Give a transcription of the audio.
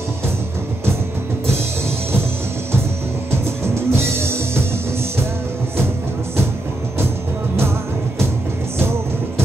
You live in the shadows of yourself. My mind is open.